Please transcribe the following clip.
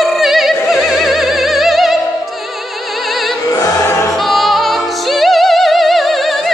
Gaan.